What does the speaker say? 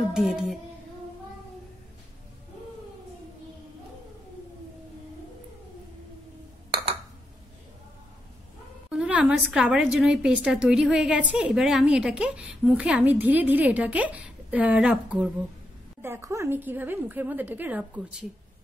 দিয়ে দিয়ে। বন্ধুরা, আমার স্ক্রাবারের জন্য এই পেস্টটা তৈরি হয়ে গেছে। এবারে আমি এটাকে মুখে আমি ধীরে ধীরে এটাকে রাব করব। দেখো আমি কিভাবে মুখের মধ্যে এটাকে রাব করছি।